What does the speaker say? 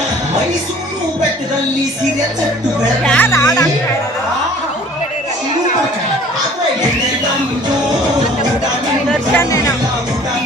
ಮೈಸೂರು ಬೆಟ್ಟದಲ್ಲಿ ಸೀರೆ ತಟ್ಟು. ಯಾರು ಹಾಡ್ ಹಾಕ್ತಾ ಇರೋದು? ಆದ್ರೆ ಎಣ್ಣೆ ನಮ್ದು. ದರ್ಶನ್ ಏನೋ.